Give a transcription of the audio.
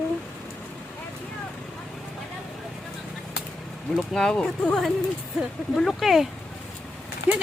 Bulok nga po. Bulok eh. Yun.